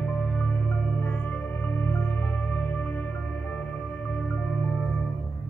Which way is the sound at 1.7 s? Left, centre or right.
Left.